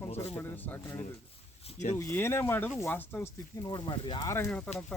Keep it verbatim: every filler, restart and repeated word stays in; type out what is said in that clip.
ಒಂದ್ಸರಿ ಮಾಡಿದ್ರೆ ಸಾಕು, ನಡೀತದೆ. ಇದು ಏನೇ ಮಾಡಿದ್ರು ವಾಸ್ತವ ಸ್ಥಿತಿ ನೋಡಿ ಮಾಡ್ರಿ. ಯಾರ ಹೇಳ್ತಾರಂತ.